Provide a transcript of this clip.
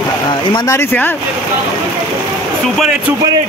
हाँ, ईमानदारी से। हाँ, super hit, super hit.